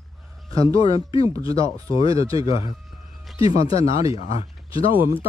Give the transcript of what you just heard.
很多人并不知道所谓的这个地方在哪里啊，直到我们到。